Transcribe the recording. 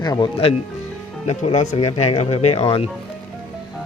ครับผมน้ำพุร้อนสันกำแพงอำเภอแม่ออน